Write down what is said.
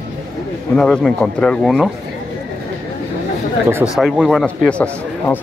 Una vez me encontré alguno. Entonces hay muy buenas piezas. Vamos.